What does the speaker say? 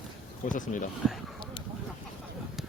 보셨습니다.